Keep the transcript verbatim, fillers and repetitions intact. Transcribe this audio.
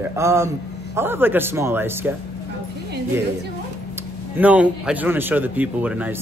Um, I'll have like a small ice cap. Okay, anything else yeah, yeah. you want? No, I just want to show the people what a nice